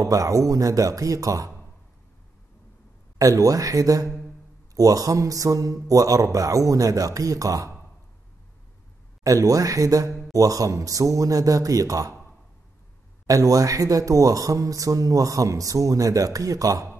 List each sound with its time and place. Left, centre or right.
0.0 s speech: right
3.2 s speech: right
9.2 s speech: right
13.3 s speech: right